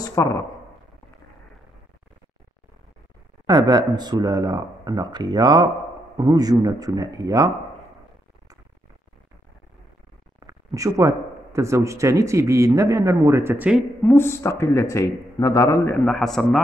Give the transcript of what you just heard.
مصفرة. آباء من سلالة نقية، هجونة ثنائية. نشوفوا هذا التزاوج الثاني تيبين لنا بأن المورثتين مستقلتين، نظرا لأن حصلنا.